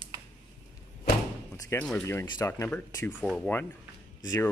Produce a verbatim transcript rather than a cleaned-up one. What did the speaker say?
Once again, we're viewing stock number two four one zero.